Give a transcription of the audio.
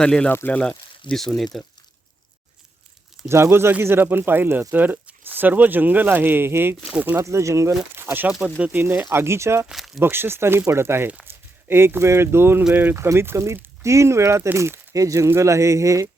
झालेलं आपल्याला दिसून येतं. जागोजागी जर आपण पाहिलं तर सर्व जंगल आहे, हे कोकणातलं जंगल अशा पद्धतीने आगीच्या भक्ष्यस्थानी पडत आहे. एक वेळ, दोन वेळ, कमीत कमी तीन वेळा तरी हे जंगल आहे हे.